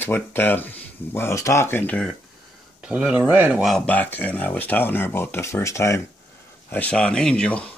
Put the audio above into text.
What I was talking to Little Red a while back, and I was telling her about the first time I saw an angel.